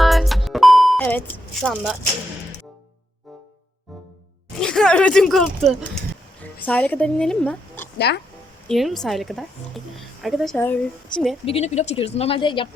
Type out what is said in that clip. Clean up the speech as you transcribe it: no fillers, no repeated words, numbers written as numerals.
Evet, şu anda. Ödüm koptu. Sahile kadar inelim mi? Ne? İnelim mi sahile kadar? Arkadaşlar şimdi Bir günlük vlog çekiyoruz. Normalde yap.